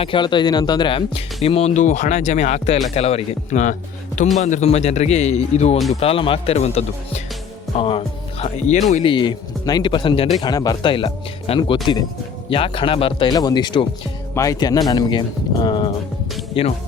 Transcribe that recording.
ಯಾಕೆ ಹೇಳ್ತಾ ಇದ್ದೀನಿ ಅಂತಂದರೆ, ನಿಮ್ಮ ಒಂದು ಹಣ ಜಮೆ ಆಗ್ತಾ ಇಲ್ಲ ಕೆಲವರಿಗೆ. ತುಂಬ ಅಂದರೆ ತುಂಬ ಜನರಿಗೆ ಇದು ಒಂದು ಪ್ರಾಬ್ಲಮ್ ಆಗ್ತಾ ಇರುವಂಥದ್ದು. ಏನು ಇಲ್ಲಿ 90% ಜನರಿಗೆ ಹಣ ಬರ್ತಾ ಇಲ್ಲ, ನನಗೆ ಗೊತ್ತಿದೆ. ಯಾಕೆ ಹಣ ಬರ್ತಾ ಇಲ್ಲ, ಒಂದಿಷ್ಟು ಮಾಹಿತಿಯನ್ನು ನಾನು ನಿಮಗೆ ಏನು.